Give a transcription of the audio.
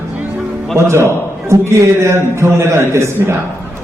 먼저 국기에 대한 경례가 있겠습니다.